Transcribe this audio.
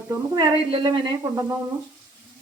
നമുക്ക് വേറെ ഇല്ലല്ലോ മെനെ കൊണ്ടുവന്നോന്നു.